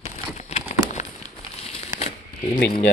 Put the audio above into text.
Khi mình.